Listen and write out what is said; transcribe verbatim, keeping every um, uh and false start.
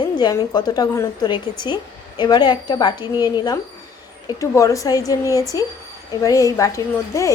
যে আমি কতটা ঘনত্ব রেখেছি। এবারে একটা বাটি নিয়ে নিলাম, একটু বড় সাইজের নিয়েছি। এবারে এই বাটির মধ্যে।